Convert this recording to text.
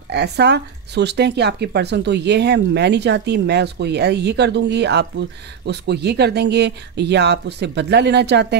ऐसा सोचते हैं कि आपके पर्सन तो ये है, मैं नहीं चाहती, मैं उसको ये कर दूंगी, आप उसको ये कर देंगे, या आप उससे बदला लेना चाहते हैं।